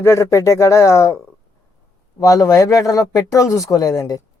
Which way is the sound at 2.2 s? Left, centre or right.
Left.